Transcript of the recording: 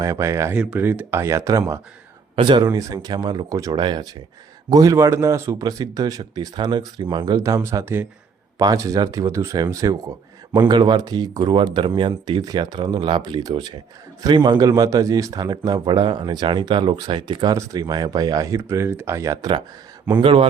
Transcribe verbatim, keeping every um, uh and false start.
માયાભાઈ આહિર પ્રેરિત આ યાત્રામાં હજારોની સંખ્યામાં લોકો જોડાયા છે. ગોહિલવાડના સુપ્રસિદ્ધ શક્તિ સ્થાનક શ્રી માંગલધામ સાથે પાંચ હજારથી વધુ સ્વયંસેવકો મંગળવારથી ગુરુવાર દરમિયાન તીર્થયાત્રાનો લાભ લીધો છે. શ્રી માંગલ માતાજી સ્થાનકના વડા અને જાણીતા લોકસાહિત્યકાર શ્રી માયાભાઈ આહિર પ્રેરિત આ યાત્રા મંગળવાર.